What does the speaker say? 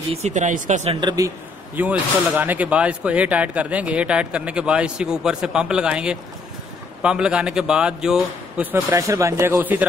इसी तरह इसका सिलेंडर भी यूँ इसको लगाने के बाद इसको एयर टाइट कर देंगे। एयर टाइट करने के बाद इसी को ऊपर से पंप लगाएंगे। पंप लगाने के बाद जो उसमें प्रेशर बन जाएगा उसी तरह।